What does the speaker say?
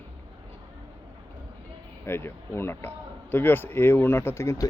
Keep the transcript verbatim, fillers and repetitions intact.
এই যে ওড়নাটা। তো ভিউয়ার্স, এই ওড়নাটাতে কিন্তু।